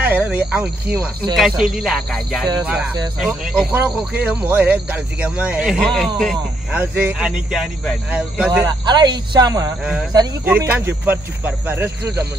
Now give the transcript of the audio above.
Yɛrɛ de ye anw ci ma. N ka seli la k'a jaabi. C'est ça, c'est ça. O kɔrɔ ko k'e ye mɔgɔ yɛrɛ garisigɛma yɛrɛ. Ah, c'est Ani cani bari. Voilà, Ala y'i caman. C'est à dire i komi Quand je parle, tu parles pas. Reste toujours dans mon.